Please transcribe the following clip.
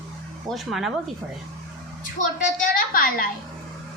পোষ মানাবো কি করে? ছোটতে ওরা পালায়।